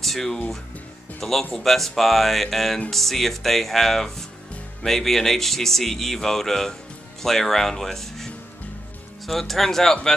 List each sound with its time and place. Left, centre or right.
0.0 s speech: centre
1.5 s speech: centre